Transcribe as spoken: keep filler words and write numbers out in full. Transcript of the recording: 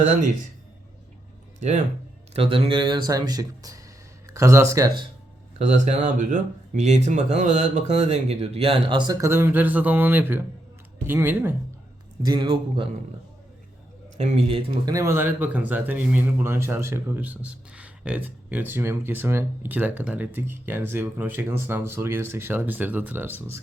Neden değil? Değil mi? Kadının görevlerini saymıştık. Kazasker. Kazasker ne yapıyordu? Milli Eğitim Bakanı ve Adalet Bakanı'na denk geliyordu. Yani aslında kadı ve müderris atamalarını yapıyor. İlmiye değil mi? Din ve hukuk anlamında. Hem Milli Eğitim Bakanı hem Adalet Bakanı. Zaten ilmiyeni buradan çağrı yapabilirsiniz. Evet. Yönetici memur kesimi iki dakikada hallettik. Kendinize iyi bakın. Hoşçakalın. Sınavda soru gelirse inşallah bizleri de hatırlarsınız.